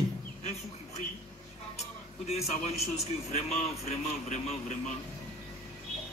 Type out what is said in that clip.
Un fou qui prie. Vous devez savoir une chose que vraiment, vraiment, vraiment, vraiment.